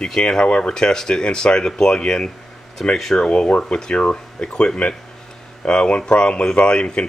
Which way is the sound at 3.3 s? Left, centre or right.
Left.